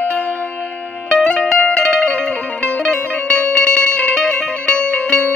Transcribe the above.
(no speech)